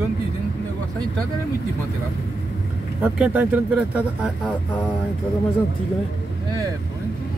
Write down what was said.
Dizendo que o negócio, a entrada era muito desmantelada. É porque a gente tá entrando pela entrada, a entrada mais antiga, né? É, pô, então.